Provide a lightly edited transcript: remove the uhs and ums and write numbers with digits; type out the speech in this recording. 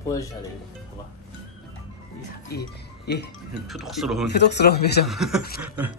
보여주셔야 돼, 이거. 봐봐. 이 표독스러운. 표독스러운 표정.